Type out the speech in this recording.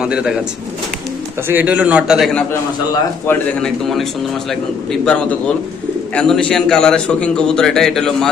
মাদিরা দেখাচ্ছি। দর্শক, এটা হলো নটটা দেখেন আপনারা, মাশাআল্লাহ কোয়ালিটি দেখেন একদম অনেক সুন্দর মাশাআল্লাহ, একদম ডিব্বার মতো গোল, ইন্দোনেশিয়ান কালারের শৌখিন কবুতর এটা। এটা হলো।